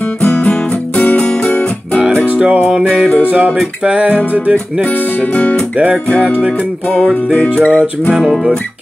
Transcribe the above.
My next door neighbors are big fans of Dick Nixon. They're Catholic and portly, judgmental but